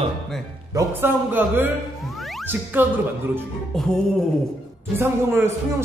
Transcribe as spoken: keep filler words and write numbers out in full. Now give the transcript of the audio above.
네. 역삼각을 직각으로 만들어주기. 오. 두상형을 성형.